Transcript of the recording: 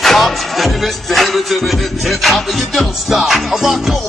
Hop, the hip it, the hip it to the hip hip hop, and you don't stop. I rock over.